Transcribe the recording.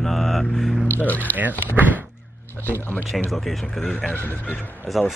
Is that an ant? I think I'm gonna change location because there's ants in this bitch. As I was